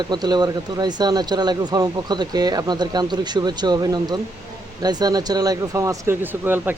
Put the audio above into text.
রহমতুল্লাহ বারাকাতু। Raisa natural agro farm পক্ষ থেকে আপনাদেরকে আন্তরিক শুভেচ্ছা ও অভিনন্দন। রাইসা natural agro farm আজকে কিছু কোয়েল পাখি।